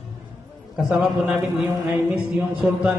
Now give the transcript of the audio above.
Kasama po namin yung I Miss yung Sultan.